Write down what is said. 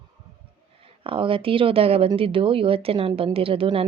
ಆವಾಗ ತೀರೋದಾಗ ಬಂದಿದ್ದು, ಇವತ್ತೇ ನಾನು ಬಂದಿರೋದು. ನಾನು.